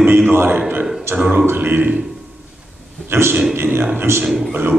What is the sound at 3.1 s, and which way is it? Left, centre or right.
A man's voice, right.